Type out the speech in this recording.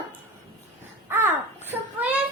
Ah, supaya.